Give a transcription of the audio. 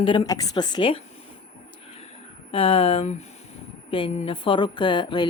തിരുവനന്തപുരം എക്സ്പ്രസ്സിൽ പിന്നെ ഫറൂഖ് റെയിൽവേ.